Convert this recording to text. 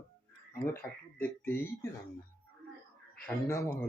আমরা ঠাকুর দেখতেই পেলাম না। হাঙ্গামা হলো।